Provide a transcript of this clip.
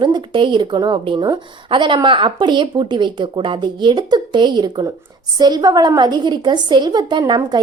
இருந்துக்கிட்டே இருக்கணும் அப்படின்னும் அதை நம்ம அப்படியே பூட்டி வைக்க கூடாது, எடுத்துக்கிட்டே இருக்கணும். செல்வ வளம் அதிகரிக்க செல்வத்தை நம் கை